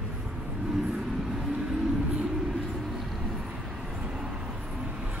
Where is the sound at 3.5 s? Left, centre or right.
Centre.